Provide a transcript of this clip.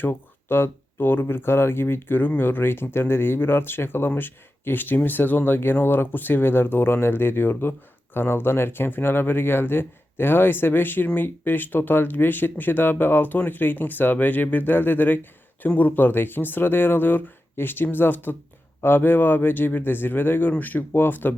Çok da doğru bir karar gibi görünmüyor. Reytinglerinde de iyi bir artış yakalamış. Geçtiğimiz sezonda genel olarak bu seviyelerde oran elde ediyordu. Kanaldan erken final haberi geldi. DH ise 5.25 total, 5.77 AB, 6.12 rating ise ABC1'de elde ederek tüm gruplarda ikinci sırada yer alıyor. Geçtiğimiz hafta AB ve ABC1'de zirvede görmüştük. Bu hafta